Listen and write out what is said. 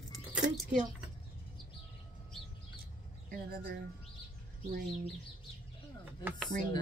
Thanks, Kill. And another ring. Oh, that's ring.